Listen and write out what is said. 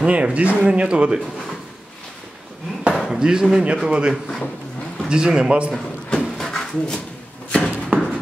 Не, в дизельной нету воды. В дизельной нету воды. Дизельное масло.